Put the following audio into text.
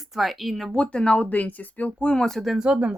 І не бути наодинці. Спілкуємось один з одним.